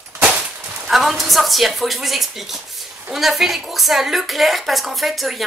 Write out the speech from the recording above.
Avant de tout sortir, faut que je vous explique. On a fait les courses à Leclerc parce qu'en fait, il y a